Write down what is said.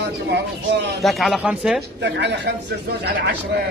ومعروفات. تك على 5؟ تك على 5، زوج على 10.